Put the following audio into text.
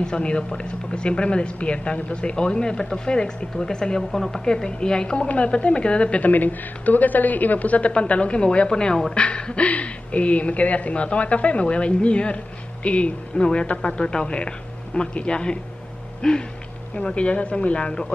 Sonido por eso, porque siempre me despiertan. Entonces hoy me despertó FedEx y tuve que salir a buscar unos paquetes. Y ahí como que me desperté y me quedé despierta. Miren, tuve que salir y me puse este pantalón que me voy a poner ahora. Y me quedé así, me voy a tomar café, me voy a bañar y me voy a tapar toda esta ojera. Maquillaje. El maquillaje hace milagro.